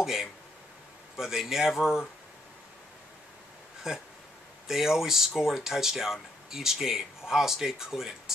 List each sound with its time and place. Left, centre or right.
0.0 s speech: centre
3.9 s speech: centre